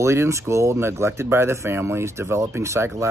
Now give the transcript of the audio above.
Bullied in school, neglected by the families, developing psychological.